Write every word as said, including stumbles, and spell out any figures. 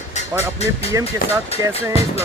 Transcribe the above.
और अपने पीएम के साथ कैसे हैं इस।